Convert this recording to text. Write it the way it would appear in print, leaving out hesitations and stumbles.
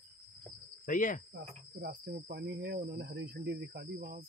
सही है। रास्ते में पानी है, उन्होंने हरी झंडी दिखा दी वहाँ।